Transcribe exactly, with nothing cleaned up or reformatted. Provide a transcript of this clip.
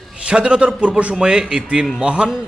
স্বাধীনতার পূর্ব সময়ে এই তিন মহান।